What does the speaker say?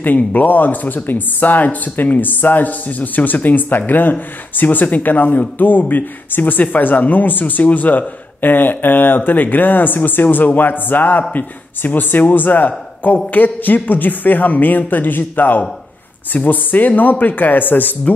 Tem blog, se você tem site, se você tem mini site, se você tem Instagram, se você tem canal no YouTube, se você faz anúncio, se você usa o Telegram, se você usa o WhatsApp, se você usa qualquer tipo de ferramenta digital. Se você não aplicar essas